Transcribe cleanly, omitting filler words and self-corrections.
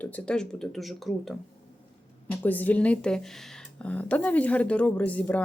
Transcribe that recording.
То це теж буде дуже круто. Якось звільнити, та навіть гардероб розібрати.